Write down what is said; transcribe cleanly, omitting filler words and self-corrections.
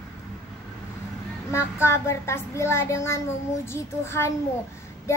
Maka bertasbihlah dengan memuji Tuhanmu.